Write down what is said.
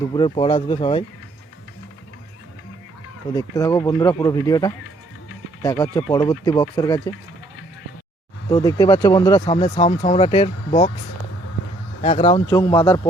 দুপুরের পর আসবে সবাই। তো দেখতে থাকো বন্ধুরা পুরো ভিডিওটা, দেখা হচ্ছে পরবর্তী বক্সের কাছে। তো দেখতে পাচ্ছ বন্ধুরা সামনে সাউন্ড সম্রাটের বক্স, এক রাউন্ড চোখ বাঁধার পর।